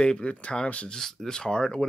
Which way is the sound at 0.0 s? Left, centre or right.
Left.